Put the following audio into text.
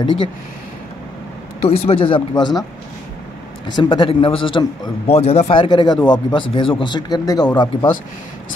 ठीक है। तो इस वजह से आपके पास ना sympathetic nervous system बहुत ज़्यादा फायर करेगा तो वो आपके पास वेजो कंस्ट्रिक्ट कर देगा और आपके पास।